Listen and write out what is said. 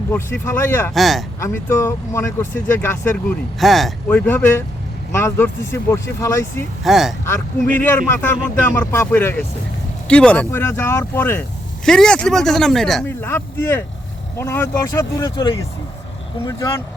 বড়শি ফালাইয়া, আমি তো মনে করছি যে গাছের গুড়ি, ওইভাবে মাছ ধরতেছি, বড়শি ফালাইছি, আর কুমিরের মাথার মধ্যে আমার পা পড়ে গেছে। কি বলেন? পা পড়ে যাওয়ার পরে সিরিয়াসলি বলতেছেন আপনি এটা? আমি লাফ দিয়ে মনে হয় 10 হাত দূরে চলে গেছি। কুমির যখন